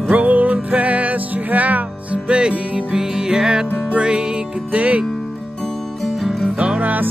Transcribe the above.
Rolling past your house, baby, at the break of day. Thought I